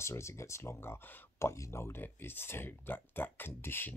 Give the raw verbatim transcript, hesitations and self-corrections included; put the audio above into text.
As it gets longer, but you know that it's that that condition.